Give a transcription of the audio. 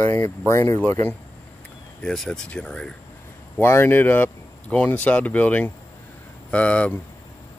It's brand new looking. Yes, that's a generator. Wiring it up, going inside the building.